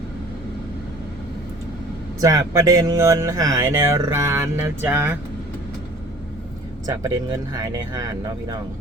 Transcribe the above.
จากประเด็นเงินหายในร้านนะจ๊ะ จากประเด็นเงินหายในห้างเนาะพี่น้อง